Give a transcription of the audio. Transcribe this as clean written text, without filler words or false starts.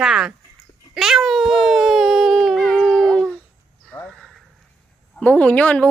ค่ะ แนว บ่ฮู้โยนบ่